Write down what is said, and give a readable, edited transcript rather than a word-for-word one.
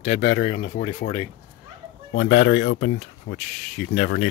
Dead battery on the 4040. One battery opened, which you'd never need.